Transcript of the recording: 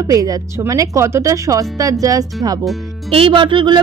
পেয়ে যাচ্ছ। মানে কতটা সস্তা জাস্ট ভাবো। এই বটলগুলো।